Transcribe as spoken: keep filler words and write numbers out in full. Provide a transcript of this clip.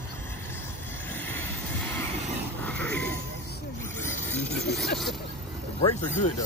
The brakes are good though.